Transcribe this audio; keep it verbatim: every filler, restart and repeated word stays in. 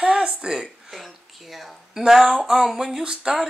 Fantastic. Thank you. Now, um, when you started